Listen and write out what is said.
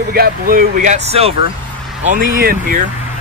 We got blue, we got silver on the end here.